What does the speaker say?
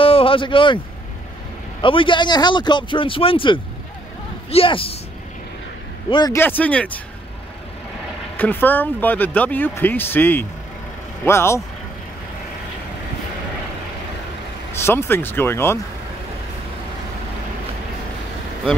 How's it going? Are we getting a helicopter in Swinton? Yes! We're getting it! Confirmed by the WPC. Well, something's going on. Let